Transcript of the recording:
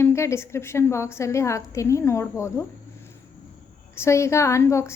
ನಿಮಗೆ ಡಿಸ್ಕ್ರಿಪ್ಷನ್ ಬಾಕ್ಸಲ್ಲಿ ಹಾಕ್ತೀನಿ, ನೋಡ್ಬೋದು. ಸೊ ಈಗ ಅನ್ಬಾಕ್ಸಿಂಗ್.